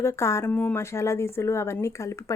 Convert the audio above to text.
కారము, మసాలా దినుసులు అవన్నీ కలిపి.